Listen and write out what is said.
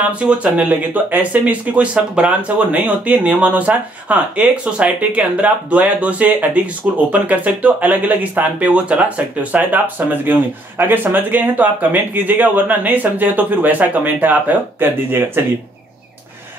नाम से वो चलने लगे। तो ऐसे में इसकी कोई सब ब्रांच है वो नहीं होती है नियमानुसार। हाँ, एक सोसाइटी के अंदर आप दो या दो से अधिक स्कूल ओपन कर सकते हो, अलग अलग स्थान पे वो चला सकते हो। शायद आप समझ गए होंगे, अगर समझ गए हैं तो आप कमेंट कीजिएगा, वरना नहीं समझे तो फिर वैसा कमेंट आप कर दीजिएगा। चलिए।